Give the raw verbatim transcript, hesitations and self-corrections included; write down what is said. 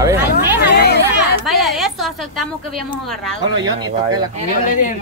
Almeja, vaya, eso aceptamos que habíamos agarrado. Solo yo ni toqué la comida.